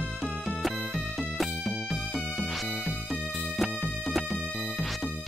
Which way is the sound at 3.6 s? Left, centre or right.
Centre.